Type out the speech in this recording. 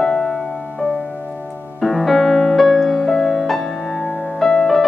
(no speech)